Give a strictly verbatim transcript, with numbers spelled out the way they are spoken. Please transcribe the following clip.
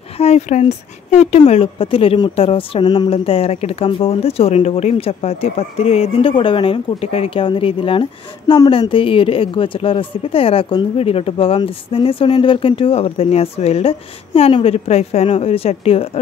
Hi friends, ഏറ്റവും എളുപ്പത്തിലൊരു മുട്ട റോസ്റ്റാണ് നമ്മൾ തയ്യാറാക്കിയെടുക്കാൻ പോകുന്നത്. ചോറിന്റെ കൂടെയും ചപ്പാത്തിയോ പത്തിരിയോ ഏതിന്റെ കൂടെ വേണമെങ്കിലും കൂട്ടി കഴിക്കാവുന്ന രീതിയിലാണ് നമ്മുടെ ഇന്നത്തെ ഈ ഒരു എഗ്ഗ് വെച്ചിട്ടുള്ള റെസിപ്പി തയ്യാറാക്കുന്നത്. വീഡിയോയിലോട്ട് പോകാം. This Dhanya Sony and welcome to our Dhanya's World. ഞാനിവിടെ ഒരു ഫ്രൈ പാനോ ഒരു ചട്ടിയോ.